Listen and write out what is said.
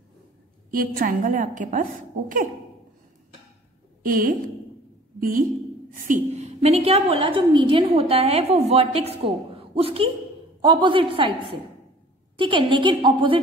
एक ट्रायंगल है आपके पास, okay, A B C. मैंने क्या बोला, जो मीडियन होता है वो वर्टेक्स को उसकी ऑपोजिट साइड से, ठीक है, लेकिन ऑपोजिट।